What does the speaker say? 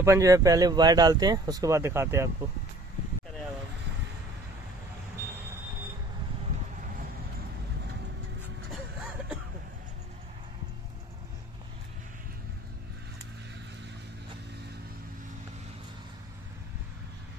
अपन जो है पहले वायर डालते हैं, उसके बाद दिखाते हैं आपको।